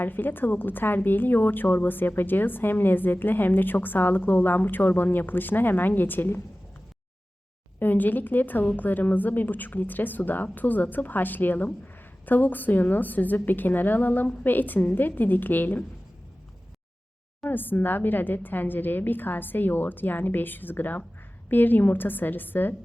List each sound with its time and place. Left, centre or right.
0.0 s a woman's voice: left
7.8 s a woman's voice: left
17.4 s a woman's voice: left